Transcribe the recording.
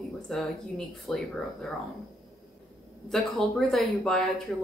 With a unique flavor of their own. The cold brew that you buy at your